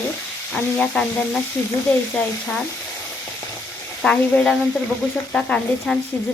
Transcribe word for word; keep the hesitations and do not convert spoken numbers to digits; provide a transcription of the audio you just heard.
आणि या कांद्यांना शिजू द्यायचं आहे छान. काही वेळानंतर बघू शकता कांदे छान शिजले.